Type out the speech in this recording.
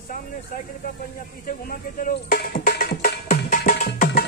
सामने साइकिल का पहिया पीछे घुमा के चलो।